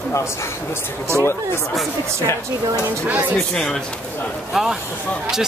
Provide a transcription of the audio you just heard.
So what specific strategy going into the race? Just.